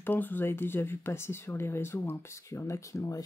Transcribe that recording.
Je pense que vous avez déjà vu passer sur les réseaux, hein, puisqu'il y en a qui l'ont acheté.